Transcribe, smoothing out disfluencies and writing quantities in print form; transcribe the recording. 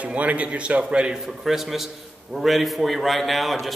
You want to get yourself ready for Christmas. We're ready for you right now. And just